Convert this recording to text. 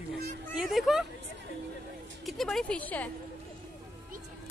ये देखो कितनी बड़ी फिश है।